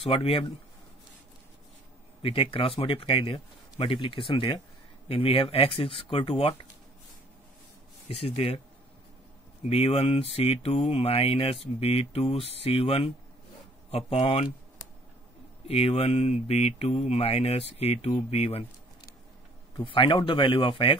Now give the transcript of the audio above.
So what we have, we take cross multiplication there, then we have x is equal to what? This is there, b1 c2 minus b2 c1 upon a1 b2 minus a2 b1. To find out the value of x,